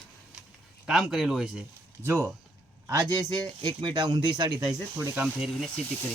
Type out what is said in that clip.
કામ કરેલું હોય છે. જુઓ, આ જે છે, એક મિનિટ, આ ઊંધી સાડી થાય છે, થોડીક આમ ફેરવીને સીધી કરી.